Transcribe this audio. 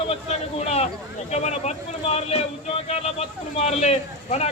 వచ్చినాక కూడా ఇంకా మన బతుకులు మారలే, ఉద్యోగకారుల బతుకులు మారలే. మన.